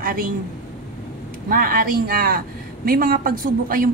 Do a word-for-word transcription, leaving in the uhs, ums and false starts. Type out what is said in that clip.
Maaaring, maaaring uh, may mga pagsubok kayong